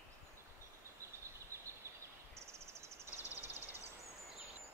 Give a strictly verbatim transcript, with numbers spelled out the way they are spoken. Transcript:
(no speech)